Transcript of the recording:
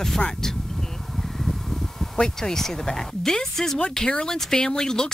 The front. Wait till you see the back. This is what Carolyn's family looks